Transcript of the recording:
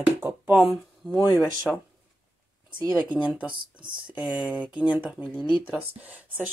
Copom, muy bello, ¿sí? De 500 mililitros.